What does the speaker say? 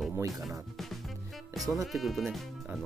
重いかな。そうなってくるとね、